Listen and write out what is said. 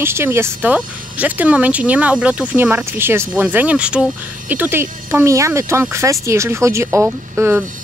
Szczęściem jest to, że w tym momencie nie ma oblotów, nie martwi się zbłądzeniem pszczół i tutaj pomijamy tą kwestię, jeżeli chodzi o